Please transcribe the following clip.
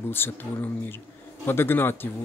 Был сотворен мир. Подогнать его.